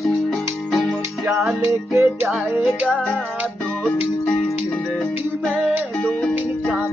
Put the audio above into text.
तुम क्या लेके जाएगा, 2 दिन की जिंदगी में 2 दिन का।